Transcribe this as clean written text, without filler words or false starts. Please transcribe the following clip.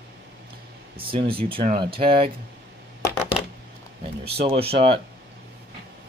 As soon as you turn on a tag and your solo shot,